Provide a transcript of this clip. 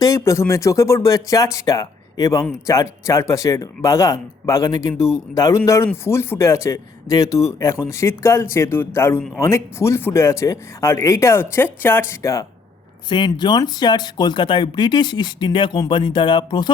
প্রথমে চোখে পড়বে চার্চটা এবং চারপাশের বাগান। বাগানে কিন্তু দারুণ দারুণ ফুল ফুটে আছে। যেহেতু এখন শীতকাল, সেহেতু দারুণ অনেক ফুল ফুটে আছে। আর এইটা হচ্ছে চার্চটা, Saint Johns church, কলকাতায় British east India company দ্বারা প্রথম।